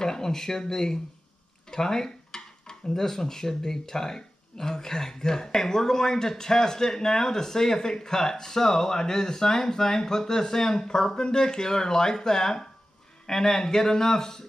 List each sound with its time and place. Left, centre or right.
0.0 s speech: centre
1.7 s dishes: centre
2.9 s a man's voice: centre